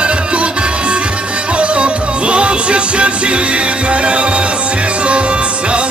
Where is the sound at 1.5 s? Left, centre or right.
Right.